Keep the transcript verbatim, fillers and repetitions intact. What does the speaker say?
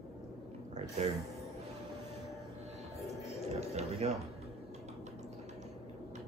Right there. Yep, there we go.